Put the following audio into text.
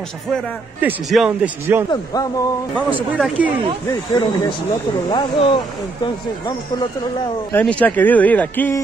Afuera. Decisión, decisión. ¿Dónde vamos? Vamos a ir aquí. Me dijeron que es el otro lado, entonces vamos por el otro lado. Emi se ha querido ir aquí.